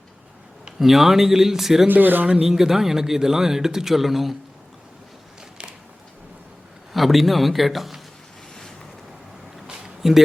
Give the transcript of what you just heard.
ஞானிகளில் சிறந்தவரான நீங்கள் தான் எனக்கு இதெல்லாம் எடுத்து சொல்லணும் அப்படின்னு அவன் கேட்டான். இந்த